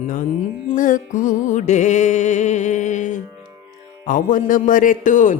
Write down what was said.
ನನ್ನ ಕೂಡೆ. ಅವನ ಮರೆತು.